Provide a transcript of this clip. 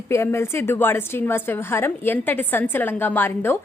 MLC Duvvada Srinivas వ్యవహారం ఎంతటి సంచలనంగా మారిందో.